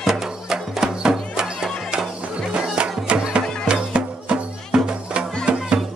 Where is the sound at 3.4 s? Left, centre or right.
Centre.